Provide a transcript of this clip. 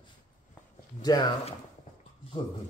Down. Good, good.